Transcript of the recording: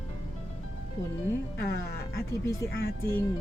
ผลRT-PCR จริง